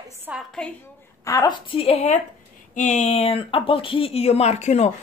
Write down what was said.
Isaaqay caraftii ahayd apple-kii iyo maarkino.